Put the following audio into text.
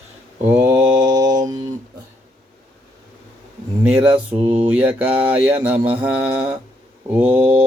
ఓం నిరసూయకాయ నమః. ఓం.